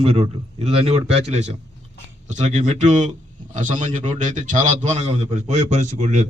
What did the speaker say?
రోడ్లు ఈరోజు అన్ని కూడా ప్యాచ్లు వేసాం. అసలు ఈ మెట్టు సంబంధించిన రోడ్డు అయితే చాలా అధ్వానంగా ఉంది, పోయే పరిస్థితి కూడా లేదు.